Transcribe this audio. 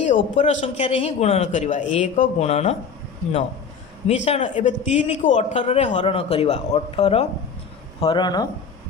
ଉପର ସଂଖ୍ୟାରେ ହିଁ ଗୁଣନ କରିବା, 1 ଗୁଣନ 9 ମିଶାଣ। ଏବେ 3କୁ 18ରେ ହରଣ କରିବା, 18 ହରଣ।